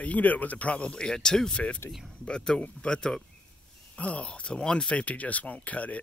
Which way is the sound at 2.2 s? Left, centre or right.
Centre.